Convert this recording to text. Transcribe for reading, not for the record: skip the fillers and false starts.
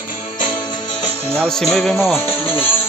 Nial sim ei ve maw.